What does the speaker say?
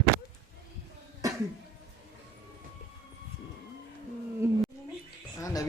Ah, ndak.